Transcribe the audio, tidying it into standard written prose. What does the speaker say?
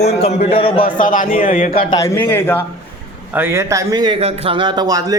कम्प्युटरवर बसतात आणि हे का टायमिंग आहे का? हे टायमिंग आहे का सांगा? आता वाजले.